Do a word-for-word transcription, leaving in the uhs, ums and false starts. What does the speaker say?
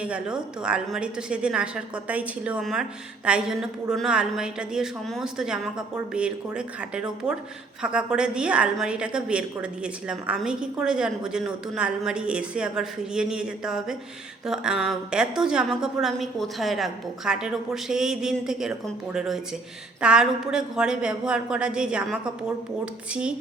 গেল। তো আলমারি তো সেদিন আসার কথাই ছিল আমার, তাই জন্য পুরনো আলমারিটা দিয়ে সমস্ত জামা কাপড় বের করে খাটের ওপর ফাঁকা করে দিয়ে আলমারিটাকে বের করে দিয়েছিলাম। আমি কি করে জানবো যে নতুন আলমারি এসে আবার ফিরিয়ে নিয়ে যেতে হবে? তো এত জামা কাপড় আমি কোথায় রাখবো? খাটের ওপর সেই দিন থেকে এরকম পড়ে রয়েছে। তার উপরে ঘরে ব্যবহার করা যে জামা কাপড় পরছি।